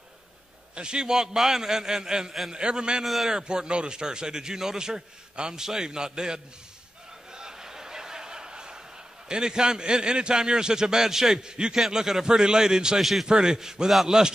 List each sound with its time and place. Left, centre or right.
0.7 s a man's voice: right
7.3 s a sound: centre
9.3 s a man's voice: centre
13.0 s a man's voice: centre
13.3 s a man's voice: centre